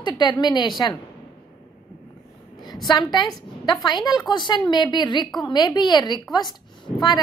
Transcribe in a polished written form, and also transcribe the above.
Termination. Sometimes the final question may be a request for